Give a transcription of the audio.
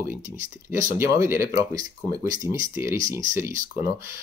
20 misteri. Adesso andiamo a vedere però come questi misteri si inseriscono.